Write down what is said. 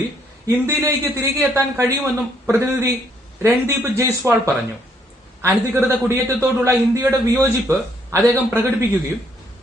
ഇന്ത്യയിലേക്ക് തിരികെ എത്താൻ കഴിയുമെന്നും പ്രതിനിധി രൺദീപ് ജയ്സ്വാൾ പറഞ്ഞു. അനധികൃത കുടിയേറ്റത്തോടുള്ള ഇന്ത്യയുടെ വിയോജിപ്പ് അദ്ദേഹം പ്രകടിപ്പിക്കുകയും.